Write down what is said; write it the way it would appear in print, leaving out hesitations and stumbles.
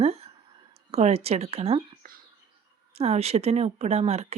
കുഴച്ചെടുക്കണം. ആവശ്യത്തിന് ഉപ്പിടാൻ മറക്കരുത്.